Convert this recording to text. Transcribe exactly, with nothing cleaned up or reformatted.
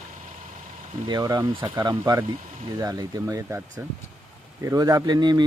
देवराम सखाराम पारधी जे झालं ते मयत आजचं. ते रोज आपले नेहमी.